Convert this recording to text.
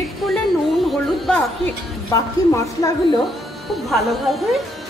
করলে নুন, হলুদ বা বাকি মশলাগুলো খুব ভালোভাবে।